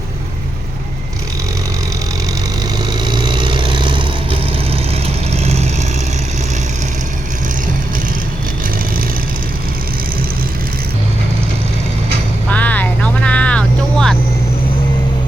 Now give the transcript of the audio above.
ไปน้องมะนาว จวด